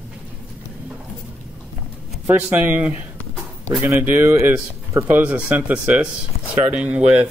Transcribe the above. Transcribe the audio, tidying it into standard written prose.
First thing we're going to do is propose a synthesis, starting with